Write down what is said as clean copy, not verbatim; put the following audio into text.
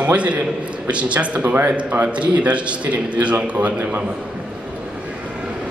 Озере очень часто бывает по 3 и даже 4 медвежонка у одной мамы.